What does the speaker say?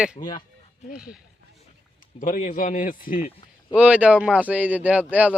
ধরে গেছে নিয়ে এসেছি। ওই দেখো মাছ, এই যে দেখা।